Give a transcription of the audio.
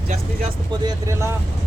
जास्तीत जास्त पदयात्रेला.